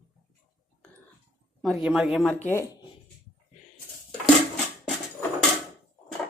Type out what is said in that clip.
മറിക്കേ മറിക്കേ മറിക്കേ.